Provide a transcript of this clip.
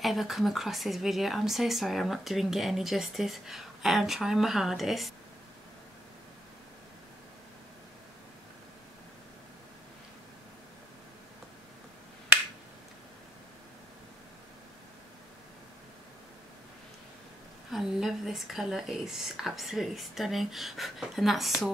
Ever come across this video, I'm so sorry I'm not doing it any justice. I am trying my hardest. I love this colour, it's absolutely stunning. And that's so